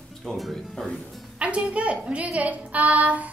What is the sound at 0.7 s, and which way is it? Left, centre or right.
Speech, centre.